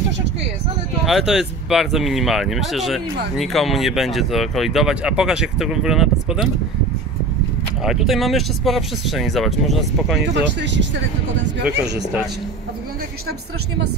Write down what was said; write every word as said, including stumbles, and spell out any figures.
Troszeczkę jest, ale to... Ale to jest bardzo minimalnie. Myślę, że minimalnie. Nikomu nie będzie to kolidować. A pokaż, jak to wygląda pod spodem. A tutaj mamy jeszcze sporo przestrzeni, zobacz, można spokojnie to, to ma czterdzieści cztery tylko ten zbiornik? Wykorzystać. A wygląda jakieś tam strasznie masywnie.